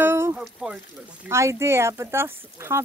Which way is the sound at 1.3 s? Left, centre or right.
Right.